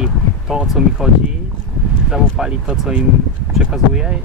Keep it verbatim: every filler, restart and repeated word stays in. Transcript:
to, o co mi chodzi, załapali to, co im przekazuję.